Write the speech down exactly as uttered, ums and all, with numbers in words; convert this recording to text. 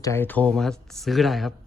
ใจโทรมาซื้อได้ครับ